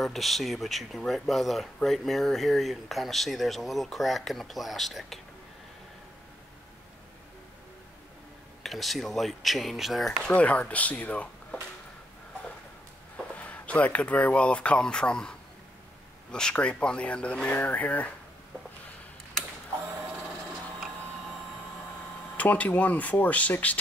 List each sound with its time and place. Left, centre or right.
0.0 s speech: centre
8.6 s speech: centre
10.2 s speech: left
13.4 s speech: left
22.4 s speech: left